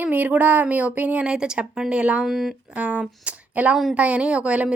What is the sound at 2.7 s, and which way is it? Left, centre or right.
A woman's voice, centre.